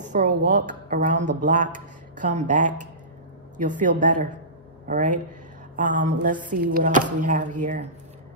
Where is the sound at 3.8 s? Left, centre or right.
Right.